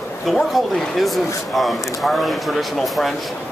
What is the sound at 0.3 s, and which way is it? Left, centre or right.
Speech, centre.